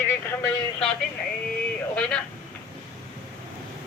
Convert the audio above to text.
Dito sa may sa atin, eh, okay na.